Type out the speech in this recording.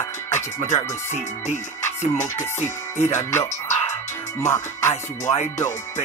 I check my Dragon CD, Simon que sí, íralo. My eyes wide open.